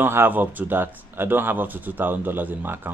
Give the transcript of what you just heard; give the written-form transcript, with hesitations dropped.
Don't have up to that. I don't have up to $2,000 in my account.